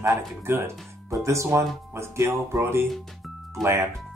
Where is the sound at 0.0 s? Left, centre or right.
Right.